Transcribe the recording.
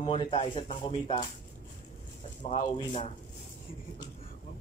Monetize at nang kumita at makauwi na.